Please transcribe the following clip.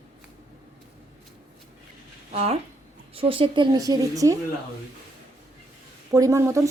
আর সর্ষের তেল মিশিয়ে দিচ্ছি পরিমাণ মতন।